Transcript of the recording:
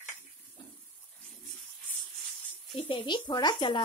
इसे भी थोड़ा चला।